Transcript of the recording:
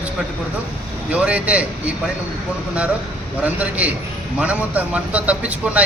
విడిచిపెట్టకూడదు. ఎవరైతే ఈ పనిని పూనుకున్నారో వారందరికీ మనతో తప్పించుకున్న.